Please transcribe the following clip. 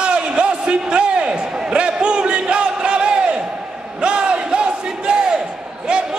Hay dos sin tres, República otra vez. No hay dos sin tres.